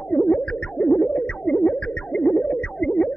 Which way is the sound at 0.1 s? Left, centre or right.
Left.